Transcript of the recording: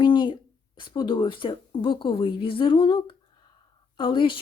Мені сподобався боковий візерунок, але